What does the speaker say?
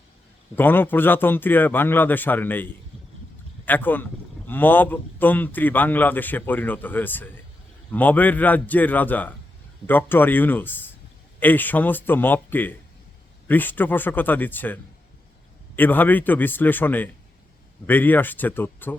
গণপ্রজাতন্ত্রী বাংলাদেশ আর নেই, এখন মবতন্ত্রী বাংলাদেশে পরিণত হয়েছে। মবের রাজ্যের রাজা ডক্টর ইউনূস এই সমস্ত মবকে পৃষ্ঠপোষকতা দিচ্ছেন। এভাবেই তো বিশ্লেষণে বেরিয়ে আসছে তথ্য।